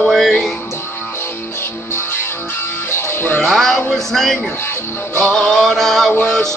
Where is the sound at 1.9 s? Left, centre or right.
Left.